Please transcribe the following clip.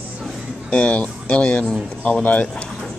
And alien Omanyte.